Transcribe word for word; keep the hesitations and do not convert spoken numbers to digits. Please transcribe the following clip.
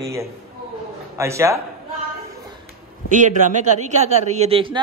है आयशा, ये ड्रामे कर रही, क्या कर रही है देखना।